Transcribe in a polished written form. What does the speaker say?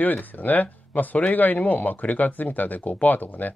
いですよね。それ以外にも、クレカ積立5%とかね。